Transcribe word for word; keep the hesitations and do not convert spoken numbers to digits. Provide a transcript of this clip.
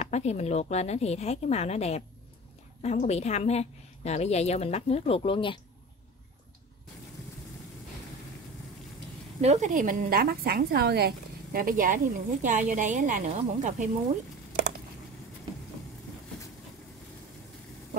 Thì mình luộc lên thì thấy cái màu nó đẹp, nó không có bị thâm ha. Rồi bây giờ vô mình bắt nước luộc luôn nha. Nước thì mình đã bắt sẵn sôi rồi. Rồi bây giờ thì mình sẽ cho vô đây là nửa muỗng cà phê muối.